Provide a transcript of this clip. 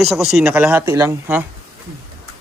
Sa kusina, kalahati lang, ha?